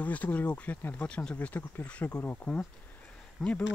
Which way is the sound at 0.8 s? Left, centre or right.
Left.